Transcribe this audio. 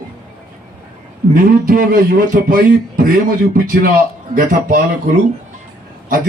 నిరుద్యోగ యువతపై ప్రేమ చూపించిన గత పాలకులు.